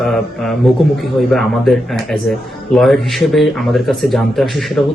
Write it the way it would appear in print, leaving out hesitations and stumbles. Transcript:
মুখোমুখি হই বা আমাদের as a lawyer হিসেবে আমাদের কাছে জানতে আসে, সেটা।